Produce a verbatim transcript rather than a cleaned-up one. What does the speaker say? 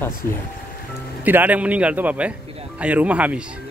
Tidak ada yang meninggal tuh Bapak ya? Tidak. Hanya rumah habis.